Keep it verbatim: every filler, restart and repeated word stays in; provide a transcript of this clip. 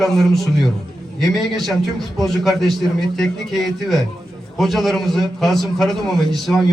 Şükranlarımı sunuyorum. Yemeğe geçen tüm futbolcu kardeşlerimi, teknik heyeti ve hocalarımızı Kasım Karaduman ve İsvan.